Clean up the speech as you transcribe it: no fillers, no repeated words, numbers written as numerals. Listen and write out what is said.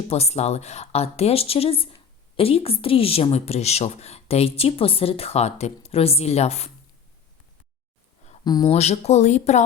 Послали, а теж через рік з дріжджами прийшов, та й ті посеред хати розділяв. Може, коли й правда.